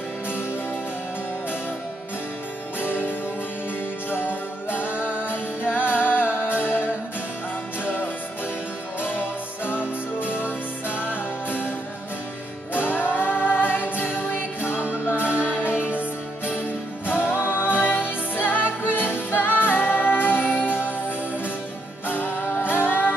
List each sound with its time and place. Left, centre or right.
2.8 s music: left
9.7 s music: left
12.7 s music: left
17.0 s music: left
22.0 s music: left